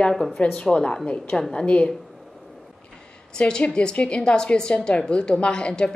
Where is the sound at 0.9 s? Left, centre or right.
Centre.